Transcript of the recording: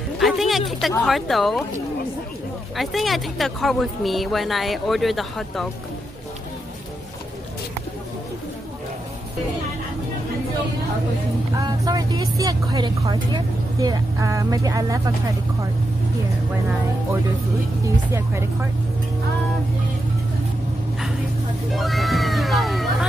I think I take the card though. I think I take the card with me when I order the hot dog. Sorry, do you see a credit card here? Maybe I left a credit card here when I ordered food. Do you see a credit card?